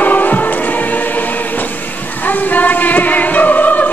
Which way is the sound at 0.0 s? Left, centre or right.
Left.